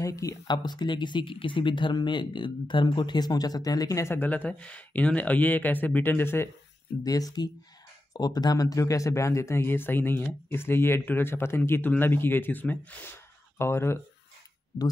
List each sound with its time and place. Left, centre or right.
0.0 s speech: left
0.5 s speech: left
4.1 s speech: left
7.0 s speech: left
13.6 s speech: left
14.7 s speech: left